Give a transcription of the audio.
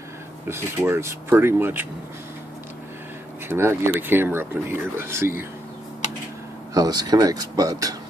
This is where it's pretty much, cannot get a camera up in here to see how this connects, but